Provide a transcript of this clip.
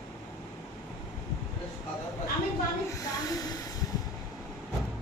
আমি দিচ্ছি।